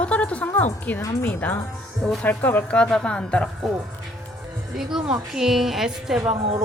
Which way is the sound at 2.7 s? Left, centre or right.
Centre.